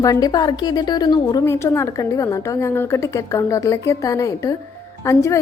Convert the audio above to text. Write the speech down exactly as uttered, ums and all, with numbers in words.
വണ്ടി പാർക്ക് ചെയ്തിട്ട് ഒരു നൂറ് മീറ്റർ നടക്കേണ്ടി വന്നിട്ടോ ഞങ്ങൾക്ക് ടിക്കറ്റ് കൗണ്ടറിലേക്ക് എത്താനായിട്ട്. അഞ്ച്.